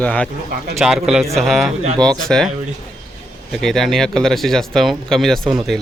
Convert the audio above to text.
हा चार कलरचा हा बॉक्स आहे. ओके, आणि हा कलर असे जास्त कमी जास्त पण होतील.